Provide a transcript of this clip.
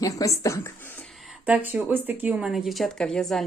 Якось так. Так що ось такі у мене, дівчатка, в'язальні.